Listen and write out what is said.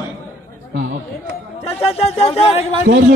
Okay. Score.